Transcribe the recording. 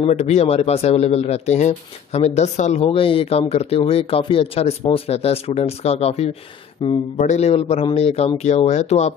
भी हमारे पास अवेलेबल रहते हैं। हमें 10 साल हो गए ये काम करते हुए, काफ़ी अच्छा रिस्पॉन्स रहता है स्टूडेंट्स का, काफ़ी बड़े लेवल पर हमने ये काम किया हुआ है। तो आप।